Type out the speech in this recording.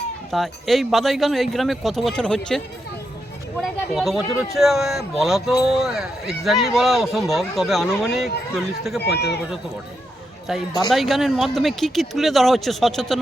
তা এই বাদাই গান এই গ্রামে কত বছর হচ্ছে? কত বছর হচ্ছে বলা তো এক্স্যাক্টলি বলা অসম্ভব, তবে আনুমানিক 40 থেকে 50 বছর তো বটে। তাই বাদাই গানের মাধ্যমে কি কি তুলে ধরা হচ্ছে সচেতন?